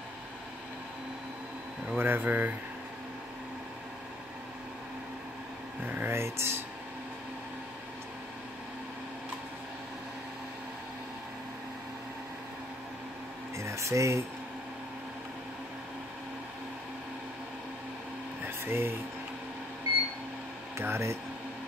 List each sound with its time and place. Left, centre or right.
2.0 s speech: right
5.9 s a sound: right
6.1 s speech: right
13.6 s a sound: right
18.7 s speech: right
20.7 s speech: right